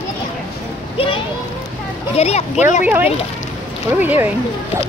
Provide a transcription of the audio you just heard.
Giddy up, giddy up, Where are we going? Giddy up. What are we doing?